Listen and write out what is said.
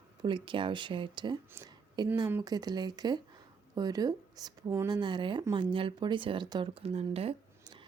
പുളിക്ക് ആവശ്യമായിട്ട്. ഇനി നമുക്കിതിലേക്ക് ഒരു സ്പൂണ് നിറയെ മഞ്ഞൾപ്പൊടി ചേർത്ത് കൊടുക്കുന്നുണ്ട്.